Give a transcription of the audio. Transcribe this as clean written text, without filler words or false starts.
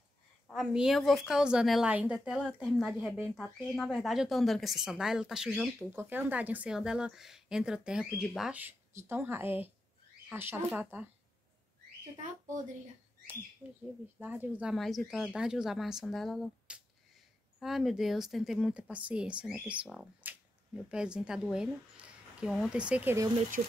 A minha eu vou ficar usando ela ainda até ela terminar de arrebentar, porque na verdade eu tô andando com essa sandália, ela tá sujando tudo. Qualquer andadinha que você anda, ela entra terra por debaixo, de tão rachada que ela tá. Já tá podre já. Dá de usar mais, então dá de usar mais a sandália, ela. Ai, meu Deus, tem que ter muita paciência, né, pessoal? Meu pezinho tá doendo, que ontem, sem querer, eu meti o